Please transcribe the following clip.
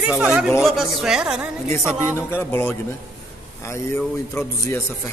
Falar em blog, blogosfera, né? Ninguém sabia não que era blog, né? Aí eu introduzi essa ferramenta.